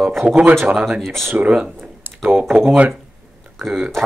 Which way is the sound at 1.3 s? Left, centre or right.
Right.